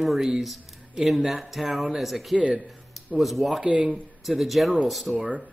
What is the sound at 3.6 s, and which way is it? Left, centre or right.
Speech, right.